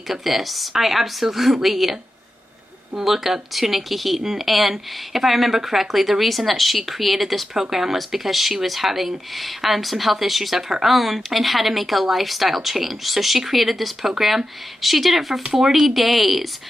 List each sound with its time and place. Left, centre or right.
0.1 s a woman's voice: centre
3.0 s speech: centre
4.2 s a woman's voice: centre